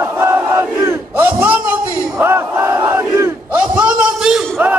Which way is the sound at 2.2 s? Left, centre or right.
Right.